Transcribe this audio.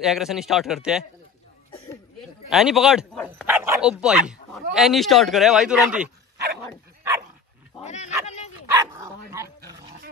Aggression start करते हैं। Any पकड़, ओ भाई एनी स्टार्ट करे भाई तुरंत ही।